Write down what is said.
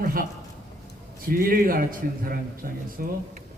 진리를 가르치는 사람 입장에서.